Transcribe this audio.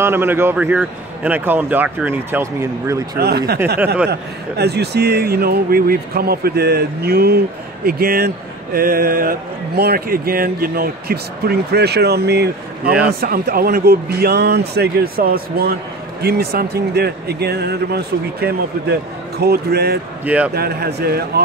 I'm going to go over here, and I call him doctor, and he tells me, and really, truly. As you see, you know, we've come up with a new, again, Mark, again, you know, keeps putting pressure on me. Yeah. I want to go beyond Sager Sauce 1. Give me something there, again, another one. So we came up with the Code Red that has a